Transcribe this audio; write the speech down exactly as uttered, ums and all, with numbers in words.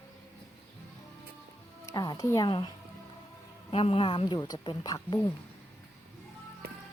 อ่าที่ยัง งามๆอยู่จะเป็นผักบุ้ง